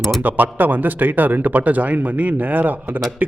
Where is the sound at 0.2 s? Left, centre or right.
Right.